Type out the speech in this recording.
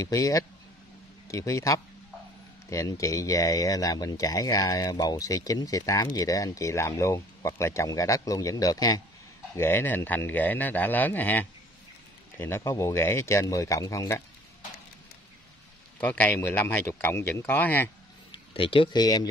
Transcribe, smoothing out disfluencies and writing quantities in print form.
Phí ít, chi phí thấp thì anh chị về là mình trải ra bầu C9, C8 gì để anh chị làm luôn, hoặc là trồng ra đất luôn vẫn được ha. Rễ nó hình thành, rễ nó đã lớn rồi ha, thì nó có bộ rễ trên 10 cộng không đó, có cây 15 20 cộng vẫn có ha. Thì trước khi em.